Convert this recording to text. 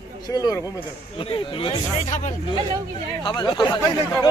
ꯁꯤꯅ ꯂꯣꯏꯔꯕꯣ, ꯃꯦꯗꯥꯝ? ꯊꯥꯕꯜ꯫ ꯑꯇꯩ ꯂꯩꯇ꯭ꯔꯕꯣ?